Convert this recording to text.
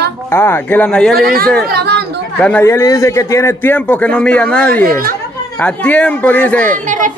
Ah, que la Nayeli dice, la Nayeli dice que tiene tiempo que no mira a nadie. A tiempo dice.